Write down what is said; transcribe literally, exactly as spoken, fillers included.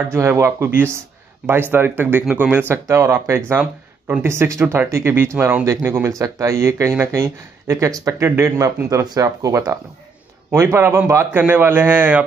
जो है वो आपको बीस बाईस तारीख तक देखने को मिल सकता है और आपका एग्जाम छब्बीस टू थर्टी के बीच में अराउंड देखने को मिल सकता है। ये कहीं ना कहीं एक एक्सपेक्टेड डेट मैं अपनी तरफ से आपको बता रहा हूँ। वहीं पर अब हम बात करने वाले हैं।